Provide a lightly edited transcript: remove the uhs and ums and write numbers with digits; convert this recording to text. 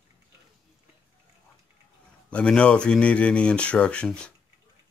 Let me know if you need any instructions.